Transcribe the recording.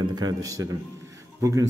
Kardeşlerim, bugün